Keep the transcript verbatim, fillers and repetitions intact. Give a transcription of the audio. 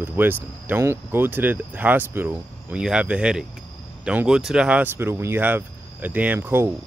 With wisdom. Don't go to the hospital when you have a headache. Don't go to the hospital when you have a damn cold.